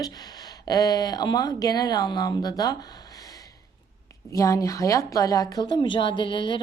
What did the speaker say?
Ama genel anlamda da yani hayatla alakalı da mücadeleleri